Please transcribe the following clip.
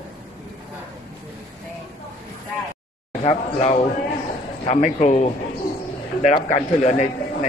ครับเรา ทำให้ครู ได้รับการช่วยเหลือใน